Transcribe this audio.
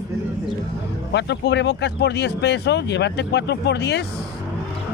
4 cubrebocas por 10 pesos, llévate 4 por 10.